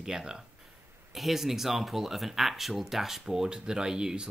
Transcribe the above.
Together. Here's an example of an actual dashboard that I use.